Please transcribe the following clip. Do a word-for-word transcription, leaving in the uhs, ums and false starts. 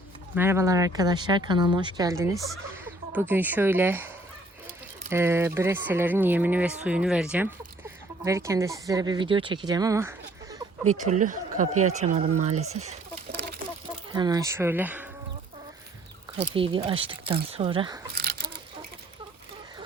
Merhabalar arkadaşlar, kanalıma hoş geldiniz. Bugün şöyle e, breselerin yemini ve suyunu vereceğim. Verirken de sizlere bir video çekeceğim ama bir türlü kapıyı açamadım maalesef. Hemen şöyle kapıyı bir açtıktan sonra.